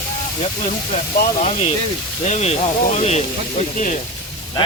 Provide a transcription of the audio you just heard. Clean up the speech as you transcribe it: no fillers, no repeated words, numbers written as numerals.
21 રૂપિયા, 22, 23, 24, 25.